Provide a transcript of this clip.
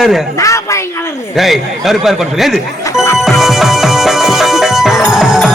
நான் பையன் கலரு. டேய், கருப்பா இருப்பான்னு சொல்லி. ஏது?